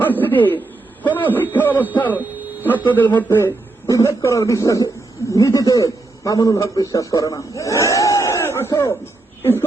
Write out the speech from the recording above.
Varsity, কোন শিক্ষা ব্যবস্থার ছাত্রদের মধ্যে বিভেদ করার বিশ্বাস নীতিতে মামুনুল হক বিশ্বাস করে না। আসো।